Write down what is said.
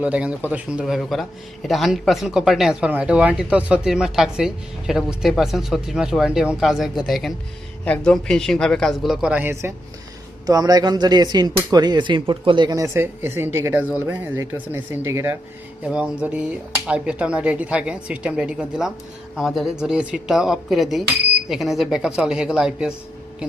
দেখেন যে কত সুন্দরভাবে করা। এটা 100% কপার ট্রান্সফরমার। এটা ওয়ারেন্টি তো 36 মাস থাকছেই, সেটা বুঝতেই পারছেন, 36 মাস ওয়ারেন্টি। এবং কাজ দেখেন একদম ফিনিশিংভাবে কাজগুলো করা হয়েছে। তো আমরা এখন যদি এসি ইনপুট করি, এসি ইনপুট করলে এখানে এসে এসি ইন্ডিকেটার জ্বলবে, দেখতে পাচ্ছেন এসি ইন্ডিকেটার। এবং যদি আইপিএসটা আপনার রেডি থাকে, সিস্টেম রেডি করে দিলাম। আমাদের যদি এসিটা অফ করে দিই, এখানে যে ব্যাকআপ চালু হয়ে গেল আইপিএস।